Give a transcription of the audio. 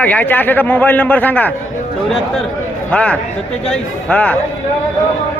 घ्यायचे असेल तर मोबाईल नंबर सांगा. 74 47.